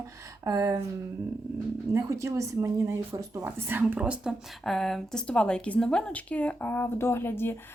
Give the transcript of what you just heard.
Не хотілося мені нею користуватися. Просто тестувала якісь новиночки в догляді.